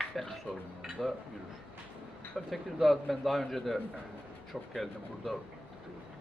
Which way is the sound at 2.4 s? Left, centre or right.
Centre.